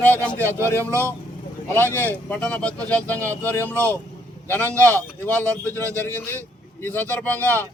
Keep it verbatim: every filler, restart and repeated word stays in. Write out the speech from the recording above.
Committee ఆధ్వర్యంలో, అలాగే పట్టణ పద్మశాలి సంఘం ఆధ్వర్యంలో ఘనంగా నివాళులు అర్పించడం జరిగింది. ఈ సందర్భంగా.